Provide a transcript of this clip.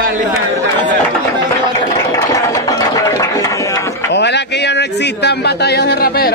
Ojalá que ya no existan batallas de raperos.